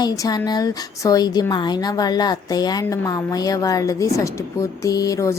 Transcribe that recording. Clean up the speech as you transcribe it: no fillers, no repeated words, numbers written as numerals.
My channel. So ఇది మా ఆయన వాళ్ళ అత్తయ్య అండ్ మామయ్య వాళ్ళది షష్టి పూర్తి రోజు.